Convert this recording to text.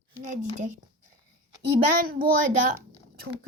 Ne diyecektim? İyi, ben bu arada çok